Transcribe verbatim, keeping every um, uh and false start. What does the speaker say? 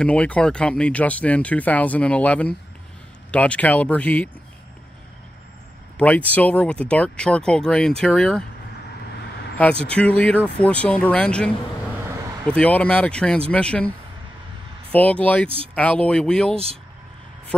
Conoy Car Company, just in two thousand eleven Dodge Caliber Heat. Bright silver with the dark charcoal gray interior. Has a two liter four cylinder engine with the automatic transmission, fog lights, alloy wheels.